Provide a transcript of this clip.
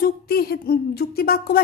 যুক্তিবাক্য বা।